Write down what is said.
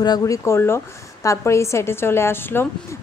ঘোরাঘুরি করলো, তারপর এই সাইডে চলে আসলো।